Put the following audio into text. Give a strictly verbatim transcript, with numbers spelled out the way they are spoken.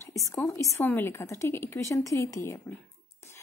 इसको इस फॉर्म में लिखा था, ठीक है। इक्वेशन थ्री थी ये अपनी।